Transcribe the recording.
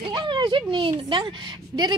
Ano na jud ni nang diri.